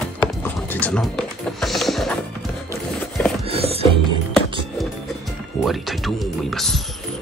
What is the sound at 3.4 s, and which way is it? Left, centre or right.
Music, centre.